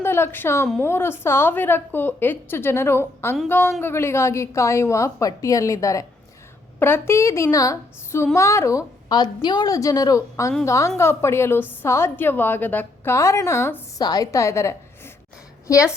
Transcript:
1,03,000ಕ್ಕೂ ಹೆಚ್ಚು ಜನರು ಅಂಗಾಂಗಗಳಿಗಾಗಿ ಕಾಯುವ ಪಟ್ಟಿಯಲ್ಲಿದ್ದಾರೆ. ಪ್ರತಿದಿನ ಸುಮಾರು 17 ಜನರು ಅಂಗಾಂಗ ಪಡೆಯಲು ಸಾಧ್ಯವಾಗದ ಕಾರಣ ಸಾಯ್ತಾ ಇದ್ದಾರೆ. ಎಸ್.